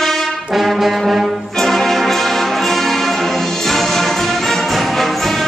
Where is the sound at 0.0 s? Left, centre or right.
Centre.